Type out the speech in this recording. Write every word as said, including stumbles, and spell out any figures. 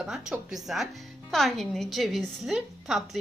Çok güzel tahinli, cevizli tatlı.